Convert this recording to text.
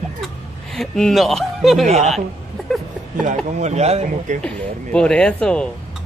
No, mira. Mira cómo le hace. Como que flor, mira. Por eso.